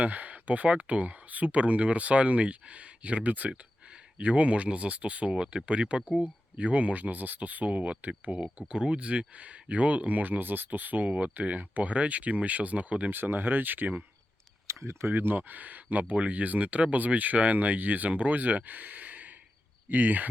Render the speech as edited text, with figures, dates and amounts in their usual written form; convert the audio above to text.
По факту супер універсальний гербіцид. Його можна застосовувати по ріпаку, його можна застосовувати по кукурудзі, його можна застосовувати по гречці. Ми зараз знаходимося на гречці. Відповідно, на полі є не треба, звичайно, є амброзія. І